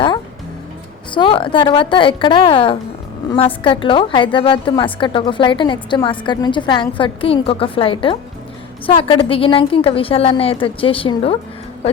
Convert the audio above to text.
So తర్వాత ఎక్కడ మస్కట్లో, Hyderabad to Muscat ఒక ఫ్లైట్, నెక్స్ట్ మస్కట్ నుంచి ఫ్రాంక్ఫర్ట్కి ఇంకొక ఫ్లైట్. సో అక్కడ దిగినాక ఇంకా విశాల్ అన్న అయితే వచ్చేసిండు.